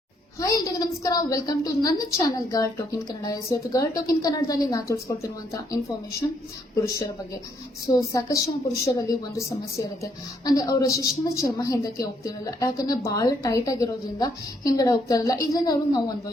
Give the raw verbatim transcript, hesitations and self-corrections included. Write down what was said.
Hi, ಎಲ್ರಿಗೂ ನಮಸ್ಕಾರ. Welcome to ನನ್ನ channel girl talk in Kannada. S, ಇವತ್ತು ಗರ್ಲ್ ಟಾಕ್ ಇನ್ ಕನ್ನಡದಲ್ಲಿ ನಾನು ತಿಳಿಸ್ಕೊಡ್ತಿರುವಂಥ ಇನ್ಫಾರ್ಮೇಶನ್ ಪುರುಷರ ಬಗ್ಗೆ. ಸೊ ಸಾಕಷ್ಟು ಜನ ಪುರುಷರಲ್ಲಿ ಒಂದು ಸಮಸ್ಯೆ ಇರುತ್ತೆ. ಅಂದ್ರೆ ಅವರ ಶಿಶ್ನದ ಚರ್ಮ ಹಿಂದಕ್ಕೆ ಹೋಗ್ತಿರಲ್ಲ. ಯಾಕಂದ್ರೆ ಬಹಳ ಟೈಟ್ ಆಗಿರೋದ್ರಿಂದ ಹಿಂದ್ಗಡೆ ಹೋಗ್ತಾ ಇರಲ್ಲ. ಇದರಿಂದ ಅವರು ನೋವು.